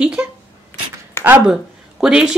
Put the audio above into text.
ठीक है। अब कुरैशी।